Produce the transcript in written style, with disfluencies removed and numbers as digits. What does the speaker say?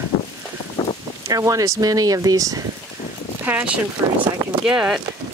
I want as many of these passion fruits I can get.